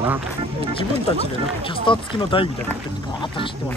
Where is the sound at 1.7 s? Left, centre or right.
Centre.